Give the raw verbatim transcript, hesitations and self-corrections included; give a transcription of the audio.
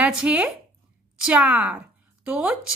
છે? ચાર. તો.